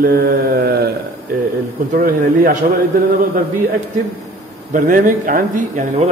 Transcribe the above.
ال controller هنا ليه؟ عشان الوضع ده اللي أنا بقدر بيه اكتب برنامج عندي، يعني الوضع.